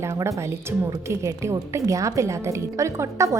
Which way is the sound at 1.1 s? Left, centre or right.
Right.